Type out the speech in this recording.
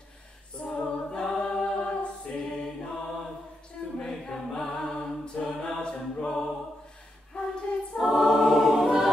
So that's enough to make a man turn out and roar. And it's all.